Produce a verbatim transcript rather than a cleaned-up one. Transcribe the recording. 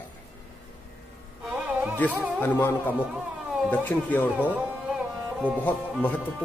जिस हनुमान का मुख दक्षिण की ओर हो वो बहुत महत्वपूर्ण।